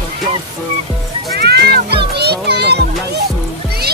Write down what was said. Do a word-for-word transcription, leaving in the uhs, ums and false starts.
Go through just to be in control of my life soon.